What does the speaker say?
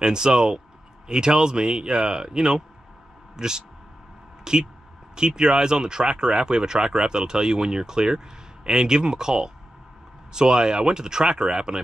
And so he tells me, you know, just keep your eyes on the TrackR app. We have a TrackR app that'll tell you when you're clear, and give him a call. So I went to the TrackR app and I